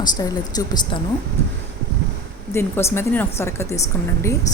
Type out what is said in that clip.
Style అయితే చూపిస్తాను. దీనికోసం అయితే నేను ఒక సొరకాయ తీసుకున్నానండి.